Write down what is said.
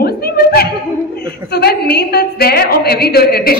So that meme that's there of every